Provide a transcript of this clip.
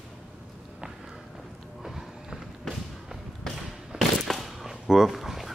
Whoop.